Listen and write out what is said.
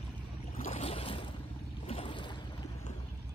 (no speech)